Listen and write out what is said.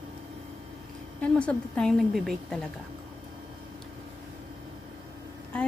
And most of the time, nagbe-bake talaga ako. I